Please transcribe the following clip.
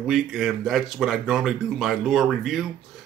Week, and that's when I normally do my lure review.